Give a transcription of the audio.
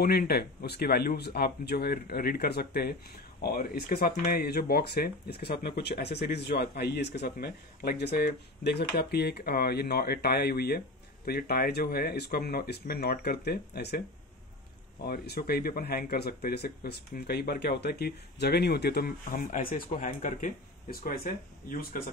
Component है उसकी values आप जो है रीड कर सकते हैं। और इसके साथ में ये जो बॉक्स है इसके साथ में कुछ एसेसरीज जो आई है इसके साथ में, लाइक जैसे देख सकते हैं आपकी एक ये टाई आई हुई है। तो ये टाई जो है इसको हम इसमें नॉट करते हैं ऐसे, और इसको कहीं भी अपन हैंग कर सकते हैं। जैसे कई बार क्या होता है कि जगह नहीं होती है तो हम ऐसे इसको हैंग करके इसको ऐसे यूज कर सकते।